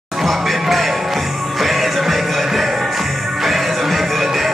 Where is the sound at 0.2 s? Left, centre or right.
Centre.